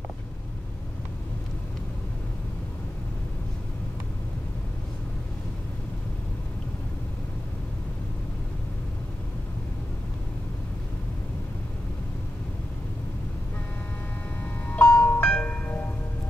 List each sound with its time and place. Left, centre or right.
14.7 s music: centre